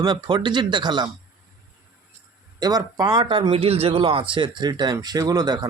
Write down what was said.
প্রথমে 4 ডিজিট দেখালাম, এবার পার্ট আর মিডিল যেগুলো আছে 3 টাইম সেগুলো দেখানো।